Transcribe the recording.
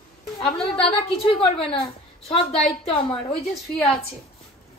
আপনাদের দাদা কিছুই করবে না, সব দায়িত্ব আমার। ওই যে শুয়ে আছে।